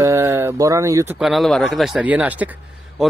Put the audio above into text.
Bora'nın YouTube kanalı var arkadaşlar. Yeni açtık.